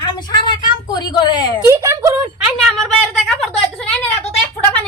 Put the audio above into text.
আমি সারা কাম করি ঘরে। কি কাম করুন? আইনা আমার বাইরে দেখা কাপড় ধোয়াইতেছেন, আইনা রাতে তো এক ফোঁটা পানি।